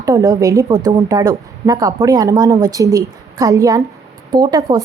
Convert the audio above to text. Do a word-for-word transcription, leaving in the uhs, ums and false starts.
ఆటోలో వెళ్ళిపోతూ ఉంటాడు. నాకు అప్పుడే అనుమానం వచ్చింది, కళ్యాణ్ పూట కోసం.